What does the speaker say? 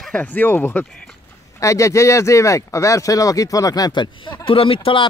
Ez jó volt. Egyet jegyezzél meg, a versenylovak itt vannak, nem fel. Tudom, mit talál?